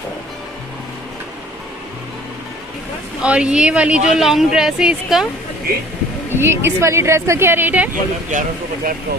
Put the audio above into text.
और ये वाली जो लॉन्ग ड्रेस है इसका, ये इस वाली ड्रेस का क्या रेट है? 1150 का।